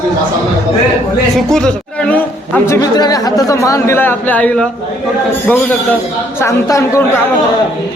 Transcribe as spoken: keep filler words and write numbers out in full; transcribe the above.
सुकूत. मित्रांनो, आमच्या मित्राने हाताचा मान दिलाय आपल्या आईला. बघू शकता, सांगतान करून काम.